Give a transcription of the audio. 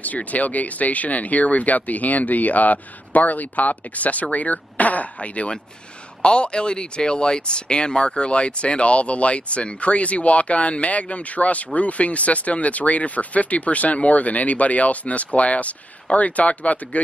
Your tailgate station, and here we've got the handy Barley Pop Accessorizer. How you doing? All LED tail lights and marker lights and all the lights and crazy walk-on Magnum Truss roofing system that's rated for 50% more than anybody else in this class. Already talked about the